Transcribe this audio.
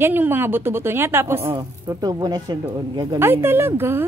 Yan yung mga buto-buto niya. Tapos, Oo, tutubo na siya doon. Gaganon. Ay, talaga?